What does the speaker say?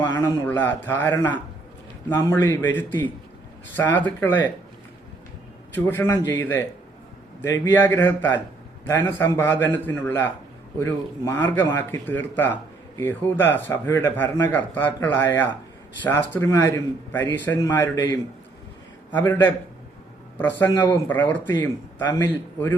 ആണെന്നുള്ള ധാരണ നമ്മളിൽ വരുത്തി സാധുക്കളെ ചൂഷണം ചെയ്ത് ദ്രവ്യാഗ്രഹത്താൽ ധനസമ്പാദനത്തിനുള്ള ഒരു മാർഗമാക്കി തീർത്ത യഹൂദ സഭയുടെ ഭരണകർത്താക്കളായ ശാസ്ത്രിമാരും പരീശന്മാരുടെയും അവരുടെ പ്രസംഗവും പ്രവൃത്തിയും തമ്മിൽ ഒരു